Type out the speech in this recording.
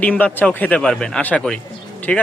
ডিম বাচ্চাও খেতে পারবেন আশা করি, ঠিক আছে।